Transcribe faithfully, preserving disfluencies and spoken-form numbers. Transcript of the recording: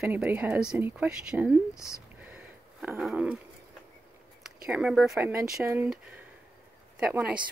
If anybody has any questions. Um, can't remember if I mentioned that when I